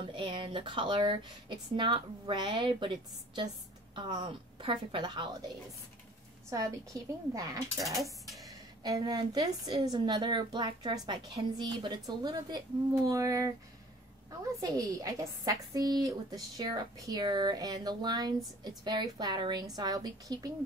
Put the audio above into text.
And the color, it's not red, but it's just perfect for the holidays. So I'll be keeping that dress. And then this is another black dress by Kensie, but it's a little bit more, I want to say, I guess, sexy with the sheer up here and the lines. It's very flattering, so I'll be keeping